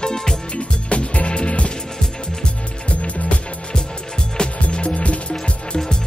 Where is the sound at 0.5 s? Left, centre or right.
Left.